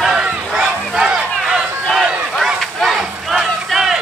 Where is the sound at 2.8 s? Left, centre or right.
Centre.